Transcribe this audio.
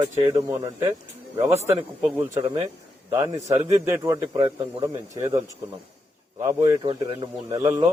చేయడము అనంటే వ్యవస్థని కుప్పగూల్చడమే. దాన్ని సరిదిద్దేటువంటి ప్రయత్నం కూడా మేము చేయదలుచుకున్నాం. రాబోయేటువంటి 2-3 నెలల్లో.